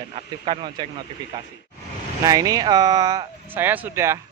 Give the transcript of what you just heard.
Dan aktifkan lonceng notifikasi. Nah, ini saya sudah